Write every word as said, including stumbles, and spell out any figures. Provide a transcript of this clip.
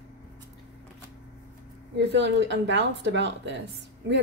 You're feeling really unbalanced about this. We have